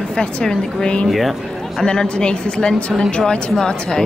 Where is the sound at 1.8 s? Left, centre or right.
Centre.